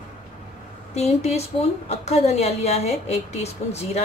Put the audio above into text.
3 teaspoon अक्खा धनिया लिया है, 1 टीस्पून ज़ीरा।